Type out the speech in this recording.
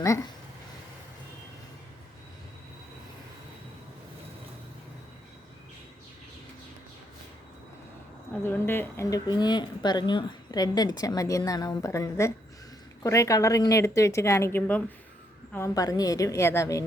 അതുകൊണ്ട് എന്റെ കുഞ്ഞ് പറഞ്ഞു റെഡ് അടിച്ചാൽ മതിയെന്നാണ് അവൻ പറഞ്ഞത്. കുറേ കളറിങ്ങനെ എടുത്ത് വെച്ച് കാണിക്കുമ്പം അവൻ പറഞ്ഞു തരും ഏതാ വേണ്ടത്.